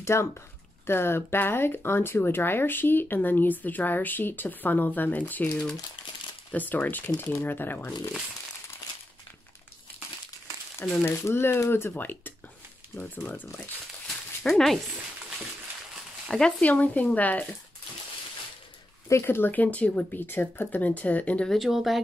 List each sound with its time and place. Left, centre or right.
0.0 s speech: left
6.5 s speech: left
11.0 s speech: left
14.4 s speech: centre
16.3 s speech: centre
16.6 s speech: left
19.2 s speech: left
21.5 s speech: centre